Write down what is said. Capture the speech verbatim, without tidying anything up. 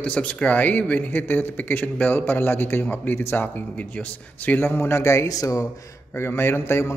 To subscribe and hit the notification bell para lagi kayong updated sa aking videos. So yun lang muna guys. So mayroon tayong mga